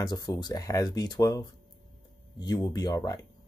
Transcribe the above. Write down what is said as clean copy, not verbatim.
Of foods that has B12, you will be all right.